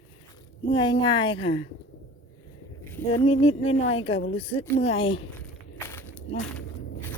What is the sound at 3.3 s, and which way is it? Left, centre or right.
A woman's voice, left.